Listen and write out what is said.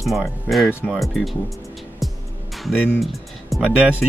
Smart, very smart people. Then my dad said,